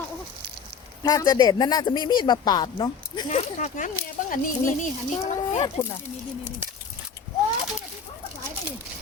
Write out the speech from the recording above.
ถ้าจะเด็ดน่าจะมีมีดมาปาดเนาะ งามค่ะงามแน่บ้างอันนี้นี่นี่อันนี้กำลังแซ่บ คุณน่ะ นี่นี่นี่นี่โอ้คุณพี่พ่อหลายนี่